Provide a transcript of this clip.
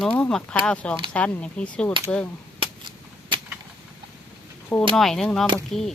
หนูมะพร้าวสองชั้นนี่พิสูจน์เบิ่ง ฟูหน่อยนึงเนาะเมื่อกี้